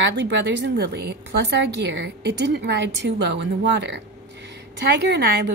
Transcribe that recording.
Bradley Brothers and Lily, plus our gear, it didn't ride too low in the water. Tiger and I